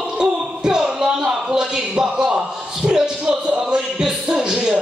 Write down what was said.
Уперла она кулаки в бока, спрячь глаза, говорит, бесстыжие.